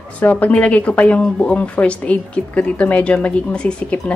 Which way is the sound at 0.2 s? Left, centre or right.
Left.